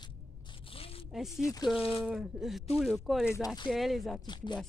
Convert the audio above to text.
Ainsi que tout le corps, les artères, les articulations.